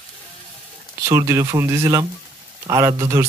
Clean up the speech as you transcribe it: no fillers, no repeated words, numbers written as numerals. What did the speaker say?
সর্দিরে phone দিয়েছিলাম, আরাধ্য ধরছে।